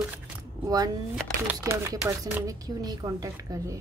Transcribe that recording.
1 choose किया उनके person उन्हें क्यों नहीं कांटेक्ट कर रहे।